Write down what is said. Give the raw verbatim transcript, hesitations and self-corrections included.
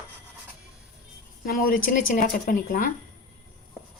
நம்ம ஒரு சின்ன சின்னதாக கட் பண்ணிக்கலாம்.